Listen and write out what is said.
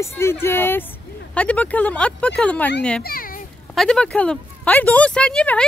Besleyeceğiz. Hadi bakalım, at bakalım annem. Hadi bakalım. Hayır Doğu, sen yeme. Hayır.